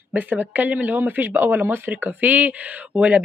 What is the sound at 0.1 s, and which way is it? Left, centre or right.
Speech, right.